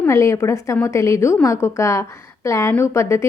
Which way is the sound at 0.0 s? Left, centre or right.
Left.